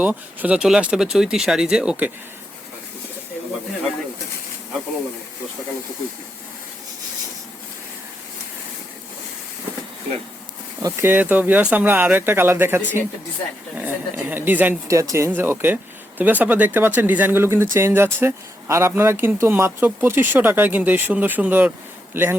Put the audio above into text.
সোজা চলে আসতে হবে চৈতি শাড়ি যে। ওকে। আর কোনো লাগবে না, 10 টাকা লোক কইছি। নেন। ওকে, তো ভিউয়ার্স, আমরা আরো একটা কালার দেখাচ্ছি। ডিজাইনটা চেঞ্জ। ওকে, তো ভিউয়ার্স, আপনারা দেখতে পাচ্ছেন ডিজাইনগুলো কিন্তু চেঞ্জ আছে। আর আপনারা কিন্তু মাত্র 2500 টাকায় কিন্তু এই সুন্দর সুন্দর লেহেঙ্গা।